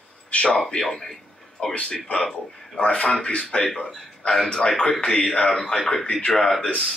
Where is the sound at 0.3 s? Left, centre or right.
Left.